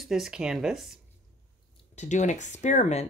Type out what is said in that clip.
This canvas to do an experiment.